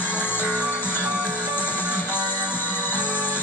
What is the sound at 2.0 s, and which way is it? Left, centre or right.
Music, left.